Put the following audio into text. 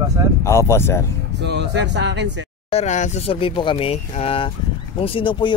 Opo, sir. So, sir, sa akin, sir. Sir, susurvey po kami. Kung sino po yung